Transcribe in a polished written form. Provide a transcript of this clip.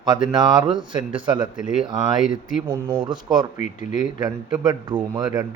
16 cent സ്ഥലത്തിൽ 1300 square ഫീറ്റിൽ 2 bedroom, 2.